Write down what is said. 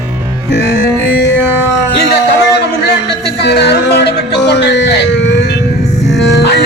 இந்த தமிழக முன்னேற்றத்துக்காக அரும்பாடுபட்டுக் கொண்டிருக்கிறேன்.